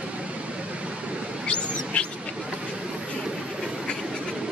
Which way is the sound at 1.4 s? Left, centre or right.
Left.